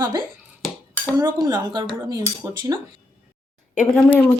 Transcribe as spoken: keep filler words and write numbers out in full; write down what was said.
হবে। কোনো রকম লঙ্কার গুঁড়ো আমি ইউজ করছি না। এবার আমরা এর মধ্যে।